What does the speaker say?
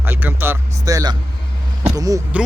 Алькантар, стеля. Тому, друзі.